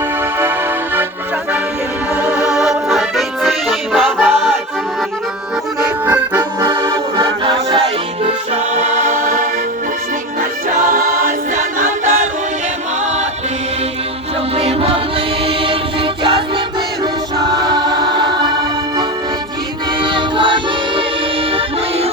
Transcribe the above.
Шануємо традиції багаті, у них культура наша і душа. Рушник на щастя нам дарує мати, щоб ми могли в життя з ним вирушати. Ми діти твої, ми.